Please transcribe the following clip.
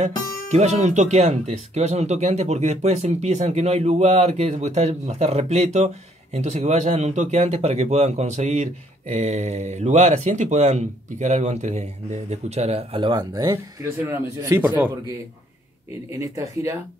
Que vayan un toque antes, que vayan un toque antes porque después empiezan que no hay lugar, que va a estar repleto. Entonces que vayan un toque antes para que puedan conseguir lugar, asiento y puedan picar algo antes de escuchar a la banda, ¿eh? Quiero hacer una mención especial Sí, por favor. Porque en esta gira.